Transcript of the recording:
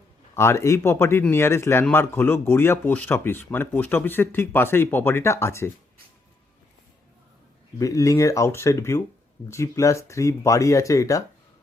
আর এই প্রপার্টির nearest landmark হলো গড়িয়া পোস্ট অফিস, মানে পোস্ট অফিসের ঠিক পাশে এই প্রপার্টিটা আছে। বিল্ডিংয়ের outside view, G+3 বাড়ি আছে এটা।